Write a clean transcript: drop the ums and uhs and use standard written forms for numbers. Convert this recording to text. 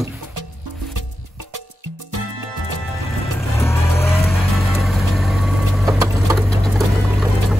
(no speech)